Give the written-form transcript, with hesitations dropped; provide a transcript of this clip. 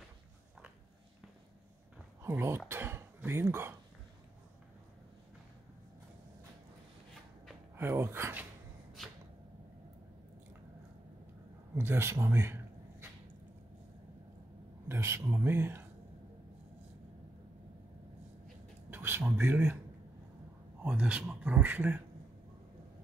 Loto, bingo. Evo ga. Gde smo mi? Gde smo mi? Tu smo bili. Ovde smo prošli.